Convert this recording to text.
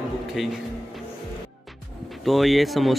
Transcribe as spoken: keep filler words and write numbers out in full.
भूखे ही। तो ये समोसे।